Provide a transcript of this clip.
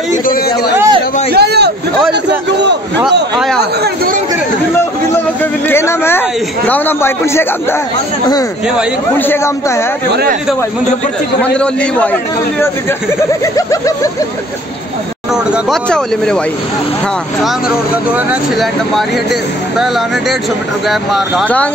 और आया क्या नाम है? राम नाम भाई, कौन से काम था? ये भाई कौन से काम था है? मंदरौली भाई। बच्चा बोले मेरे भाई। हाँ चांग रोड का तो है ना सिलेंडर मारी है, पहला ने 150 मीटर गैप मार। चांग।